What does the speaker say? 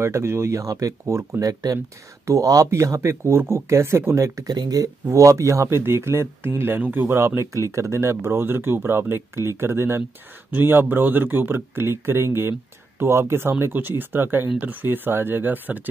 जो यहाँ पे कोर कनेक्ट है। तो आप यहाँ पे कोर को कैसे कनेक्ट करेंगे वो आप यहाँ पे देख लें। तीन लाइनों के ऊपर आपने क्लिक कर देना है, ब्राउज़र के ऊपर आपने क्लिक कर देना है। जो ही आप ब्राउज़र के ऊपर क्लिक करेंगे तो आपके सामने कुछ इस तरह का इंटरफेस आ जाएगा। सर्च।